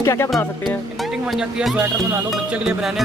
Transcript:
क्या क्या बना सकते हैं? नीटिंग बन जाती है, स्वेटर बना लो, बच्चे के लिए बनाने।